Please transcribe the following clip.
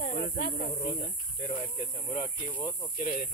Pero el que sembró aquí vos no quiere dejar.